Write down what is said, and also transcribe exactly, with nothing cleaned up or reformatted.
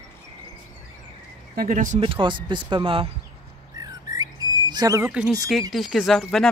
Danke, dass du mit raus bist, Bömmer. Ich habe wirklich nichts gegen dich gesagt. Wenn